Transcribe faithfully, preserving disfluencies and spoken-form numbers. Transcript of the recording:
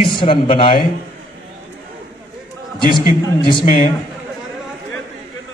Run बनाए, जिसकी जिसमें।